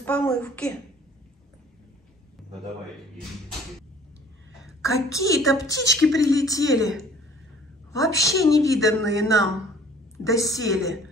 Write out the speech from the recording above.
Помывки. Какие-то птички прилетели, вообще невиданные нам доселе.